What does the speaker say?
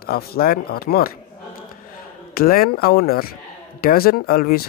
of land or more. The landowner doesn't always